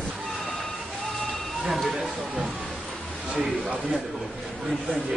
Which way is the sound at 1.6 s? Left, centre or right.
Centre.